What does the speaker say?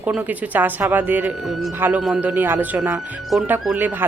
কোনো কিছু চাষাবাদের ভালো মন্দ নিয়ে আলোচনা, কোনটা করলে ভালো।